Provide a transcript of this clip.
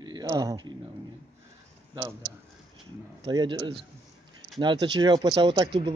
Ja obcinał, nie? Dobra. No. To jedzie. No ale to ci się opłacało tak tu.